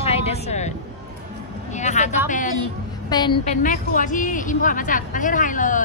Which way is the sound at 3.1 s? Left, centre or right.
Centre.